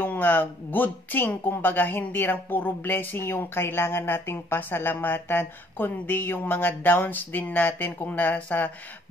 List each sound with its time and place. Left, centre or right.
0.0 s speech: left